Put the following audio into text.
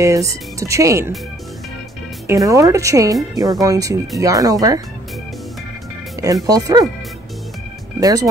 Is to chain. And in order to chain, you are going to yarn over and pull through. There's